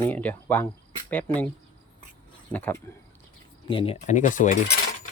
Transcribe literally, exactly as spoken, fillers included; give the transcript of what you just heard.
นี่เดี๋ยววางแป๊บหนึ่ง นะครับ เนี่ยเนี่ยอันนี้ก็สวยดี